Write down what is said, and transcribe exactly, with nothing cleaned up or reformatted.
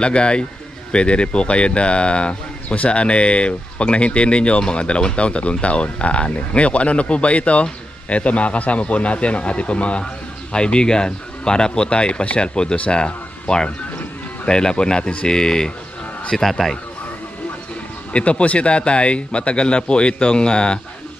Lagay. Pwede rin po kayo na kung saan eh, pag nahintay ninyo mga dalawang taon, tatlong taon, aani. Ngayon, kung ano na po ba ito? Ito, makakasama po natin ang ating po mga kaibigan para po tayo ipasyal po doon sa farm. Tayo lang po natin si, si tatay. Ito po si tatay, matagal na po itong ah,